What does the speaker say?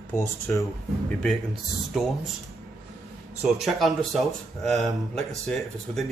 Opposed to your bacon stones. So check Andrus out. Like I say, if it's within